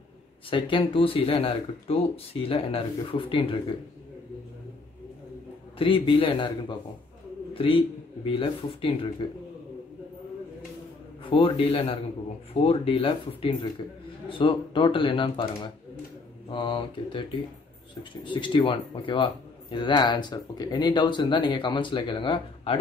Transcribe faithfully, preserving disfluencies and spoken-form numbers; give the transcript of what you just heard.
Second two சியில் என்ன இருக்குது? டூ சியில் என்ன இருக்குது? ஃபிஃப்டீன் இருக்குது. த்ரீ பியில் என்ன இருக்குன்னு பார்ப்போம். த்ரீ பியில் ஃபிஃப்டீன் இருக்குது. ஃபோர் டியில் என்ன இருக்குன்னு பார்ப்போம். ஃபோர் டியில் ஃபிஃப்டீன் இருக்குது. ஸோ டோட்டல் என்னன்னு பாருங்கள். Okay, thirty sixty sixty one. ஓகேவா? இதுதான் answer. Okay, any doubts இருந்தால் நீங்கள் கமெண்ட்ஸில் கேளுங்க.